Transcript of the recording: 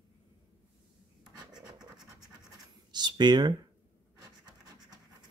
Spear.